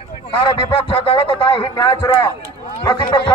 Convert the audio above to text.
ତାର ବିପକ୍ଷ ଦଳ ତଥା ଏହି ମ୍ୟାଚର ପ୍ରତିପକ୍ଷ।